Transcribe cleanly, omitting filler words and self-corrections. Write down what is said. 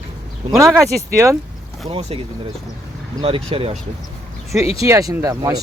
Buna kaç istiyorsun? Bunu 18 bin lira istiyorum. Bunlar ikişer yaşlı. Şu 2 yaşında.